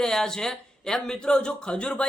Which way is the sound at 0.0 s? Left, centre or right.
Centre.